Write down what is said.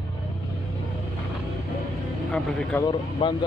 Amplificador banda.